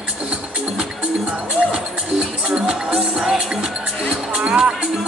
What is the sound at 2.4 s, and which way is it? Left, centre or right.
Music, right.